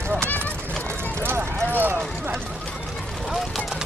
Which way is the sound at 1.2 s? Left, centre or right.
Right.